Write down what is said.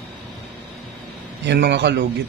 Yan mga kalugit.